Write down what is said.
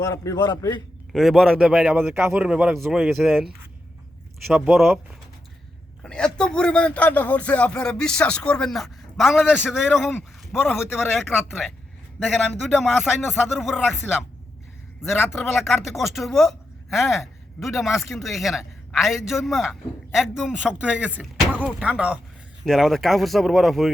বরফ। এই বরফ দেয় বাইরে, আমাদের কাপড়ের বরফ জমে গেছে, দেন সব বরফ। কারণ এত পরিমাণে ঠান্ডা পড়ছে, আপনারা বিশ্বাস করবেন না, বাংলাদেশে যে এরকম বরফ হইতে পারে এক রাত্রে। দেখেন, আমি দুইটা মাছ আইনা ছাদের উপরে রাখছিলাম যে রাত্রেবেলা কাটতে কষ্ট হইব। হ্যাঁ, দুইটা মাছ কিন্তু এখানে আয়ের জন্মা একদম শক্ত হয়ে গেছে। খুব ঠান্ডা। দেন আমাদের কাপড় চাপড় বরফ হয়ে।